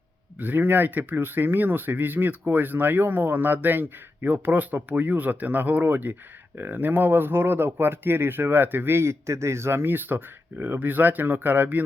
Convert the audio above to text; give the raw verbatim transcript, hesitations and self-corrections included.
Зрівняйте плюси і мінуси, візьміть когось знайомого на день, його просто поюзати на городі. Е, Нема у вас города, в квартирі живете, виїдьте десь за місто, е, обов'язково карабін.